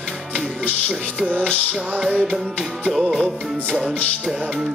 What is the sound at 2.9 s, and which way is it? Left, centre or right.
Music, centre.